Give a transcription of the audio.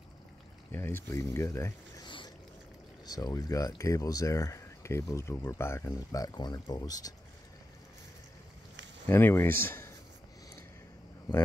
Yeah, he's bleeding good, eh? So we've got cables there, cables over back in this back corner post. Anyways, my